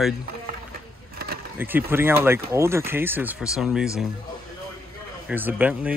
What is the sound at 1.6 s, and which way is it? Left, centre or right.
Speech, centre.